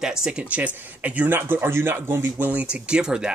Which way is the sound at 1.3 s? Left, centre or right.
Right.